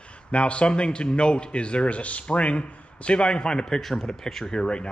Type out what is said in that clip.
Now, something to note is there is a spring. Let's see if I can find a picture and put a picture here right now.